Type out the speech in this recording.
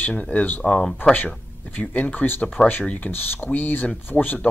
Is pressure. If you increase the pressure, you can squeeze and force it to